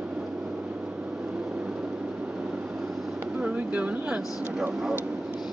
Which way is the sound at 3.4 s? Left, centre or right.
Right.